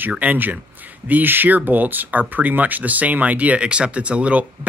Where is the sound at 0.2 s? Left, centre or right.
Right.